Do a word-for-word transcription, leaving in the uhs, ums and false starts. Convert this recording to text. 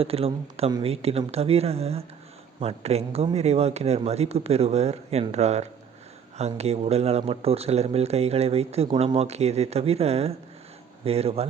தம் வீட்டிலும் தவிர மற்றெங்கும் இறைவாக்கினர் மதிப்பு பெறுவர் என்றார். அங்கே உடல் நலமற்றோர் சிலர் மேல் கைகளை வைத்து குணமாக்கியதைத் தவிர வேறு.